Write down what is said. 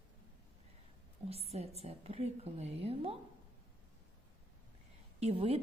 Усе це приклеюємо. І ви.